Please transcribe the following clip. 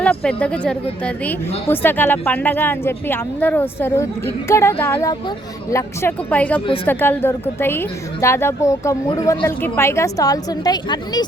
పెద్దగా జరుగుతుంది. పుస్తకాల పండగ అని చెప్పి అందరూ వస్తారు. ఇక్కడ దాదాపు 1,00,000కు పైగా పుస్తకాలు దొరుకుతాయి. దాదాపు ఒక 300కి పైగా స్టాల్స్ ఉంటాయి. అన్ని.